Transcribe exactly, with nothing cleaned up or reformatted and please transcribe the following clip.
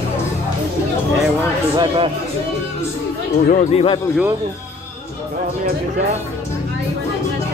É, o Anderson vai pra... O Joãozinho vai pro jogo. Joãozinho aqui já.